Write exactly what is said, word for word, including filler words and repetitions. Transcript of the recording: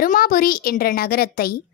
தருமாபுரி என்ற நகரத்தை.